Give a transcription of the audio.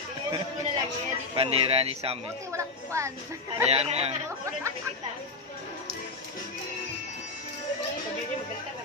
Panira ni Sam eh. Buti walang kwan. Ayan mo yan. Ulo niya nakita.